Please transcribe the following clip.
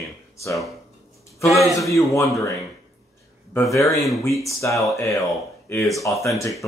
So, for those of you wondering, Bavarian wheat style ale is authentic.